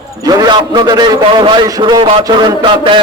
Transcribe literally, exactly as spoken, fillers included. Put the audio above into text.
যদি আপনাদের এই বড় ভাই সুলভ আচরণটা।